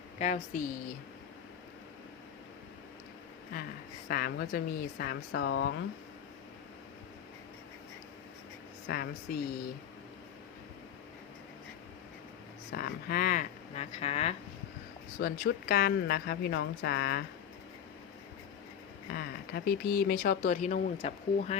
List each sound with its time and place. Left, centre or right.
0.2 s speech: left
4.1 s speech: left
8.9 s speech: left
12.7 s speech: left
15.2 s speech: left
19.1 s speech: left